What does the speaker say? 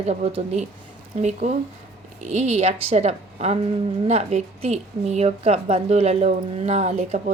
జరగబోతుంది. మీకు ఈ అక్షరం అన్న వ్యక్తి మీ యొక్క బంధువులలో ఉన్నా లేకపోతే.